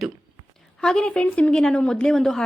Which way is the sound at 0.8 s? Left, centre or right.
Centre.